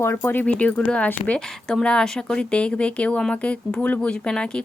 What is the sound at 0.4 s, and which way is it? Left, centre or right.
Speech, left.